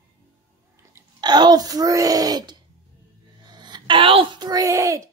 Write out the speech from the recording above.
Alfred! Alfred!